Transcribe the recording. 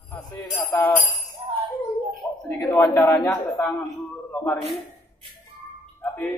Terima kasih atas sedikit wawancaranya tentang anggur lokal ini. Nanti.